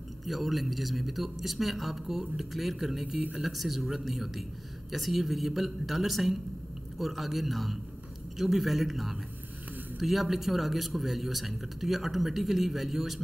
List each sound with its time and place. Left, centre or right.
0.2 s a man's voice: centre